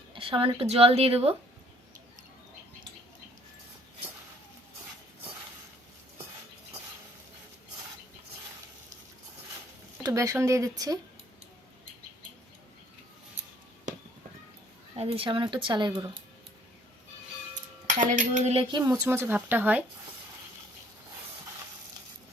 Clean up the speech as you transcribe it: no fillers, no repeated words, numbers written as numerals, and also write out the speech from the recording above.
সামান্য একটু জল দিয়ে দেবো। একটু বেসন দিয়ে দিচ্ছি, আর দিচ্ছি সামান্য একটু চালের গুঁড়ো। চালের গুঁড়ো দিলে কি মুচমুচে ভাবটা হয়।